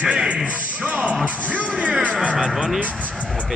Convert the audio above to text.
Bad Bunny, como que.